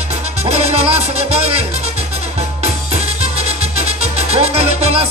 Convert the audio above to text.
Póngale otro lazo, compadre. Póngale otro lazo.